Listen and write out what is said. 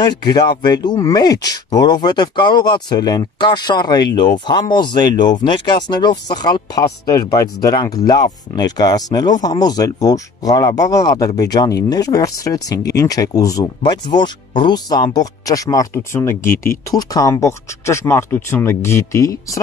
գրավելու մեջ, որովհետև կարողացել են կաշառելով, համոզելով, ներկայացնելով սխալ փաստեր, բայց դրանք լավ ներկայացնելով համոզել, որ Ղարաբաղը Ադրբեջանինն էր, վերցրեցինք, ինչ եք ուզում։ Բայց որ ռուսը ամբողջ ճշմարտությունը գիտի, թուրքը ամբողջ ճշմարտությունը գիտի,